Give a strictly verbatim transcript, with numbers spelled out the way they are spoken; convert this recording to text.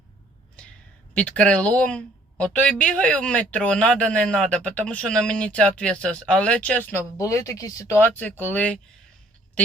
Під крилом. Ото й бігаю в метро, надо, не надо, тому що на мені ця відповідальність. Але чесно, були такі ситуації, коли.